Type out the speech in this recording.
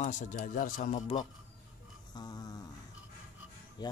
Sejajar sama blok. Ya.